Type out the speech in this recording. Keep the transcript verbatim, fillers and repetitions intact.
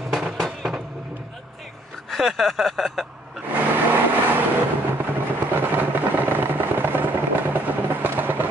Nothing.